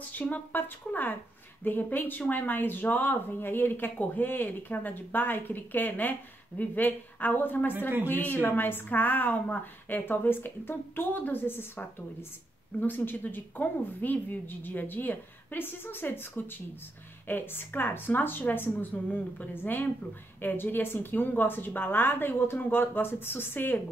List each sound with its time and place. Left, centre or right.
0.1 s speech: left